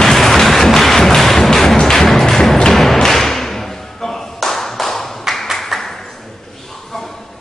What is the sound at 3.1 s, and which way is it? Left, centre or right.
Tap, centre.